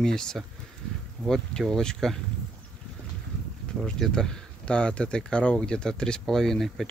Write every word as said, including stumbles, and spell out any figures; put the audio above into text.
Месяца. Вот телочка. Тоже где-то та от этой коровы где-то три с половиной.